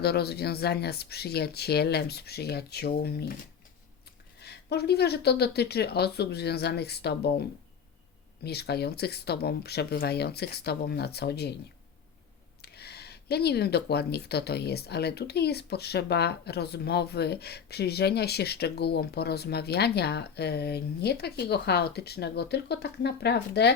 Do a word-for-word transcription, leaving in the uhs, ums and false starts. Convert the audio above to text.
Do rozwiązania z przyjacielem, z przyjaciółmi. Możliwe, że to dotyczy osób związanych z tobą, mieszkających z tobą, przebywających z tobą na co dzień. Ja nie wiem dokładnie, kto to jest, ale tutaj jest potrzeba rozmowy, przyjrzenia się szczegółom, porozmawiania, nie takiego chaotycznego, tylko tak naprawdę.